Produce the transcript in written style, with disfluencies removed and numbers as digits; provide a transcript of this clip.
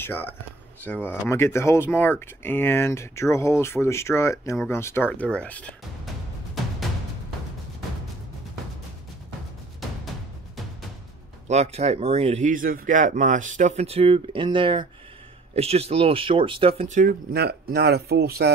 Shot. So I'm gonna get the holes marked and drill holes for the strut, then we're gonna start the rest. Loctite marine adhesive. Got my stuffing tube in there. It's just a little short stuffing tube, not a full size.